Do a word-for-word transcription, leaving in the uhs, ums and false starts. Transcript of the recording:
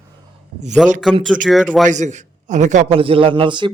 Welcome to T Vizag. Anakapalli జిల్లా నర్సీ.